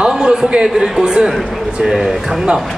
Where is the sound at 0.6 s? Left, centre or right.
Centre.